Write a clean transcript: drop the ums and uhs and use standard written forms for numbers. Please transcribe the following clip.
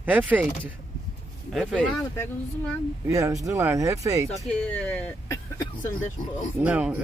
É feito. É feito. Do lado, pega os do lado. É, os do lado, é feito. Só que você não deixa o Não.